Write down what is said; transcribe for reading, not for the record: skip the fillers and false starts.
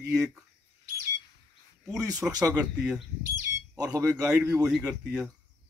की एक पूरी सुरक्षा करती है और हमें गाइड भी वही करती है।